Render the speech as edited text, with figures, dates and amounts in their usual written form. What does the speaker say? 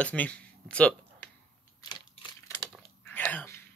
That's me. What's up? Yeah.